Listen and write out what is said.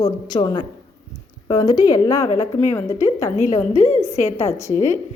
கொதிச்சோன்னே இப்போ வந்துட்டு எல்லா விளக்குமே வந்துட்டு தண்ணியில் வந்து சேர்த்தாச்சு.